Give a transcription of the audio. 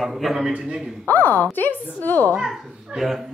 Kuna miti nyingi. Oh, James is Luo. Yeah.